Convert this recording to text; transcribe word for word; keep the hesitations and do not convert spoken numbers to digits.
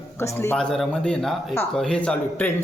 कसली? बाजारामध्ये ना एक हे चालू, ट्रेंड.